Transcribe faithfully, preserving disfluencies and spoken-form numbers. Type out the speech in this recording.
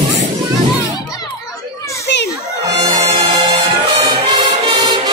Pim.